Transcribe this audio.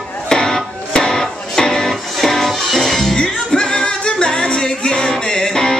You put the magic in me.